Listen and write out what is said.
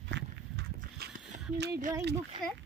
ये मेरी drawing book है।